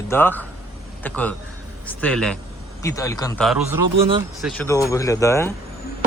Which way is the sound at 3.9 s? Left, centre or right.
Centre.